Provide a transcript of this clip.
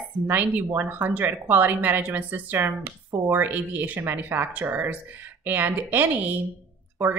9100 quality management system for aviation manufacturers and any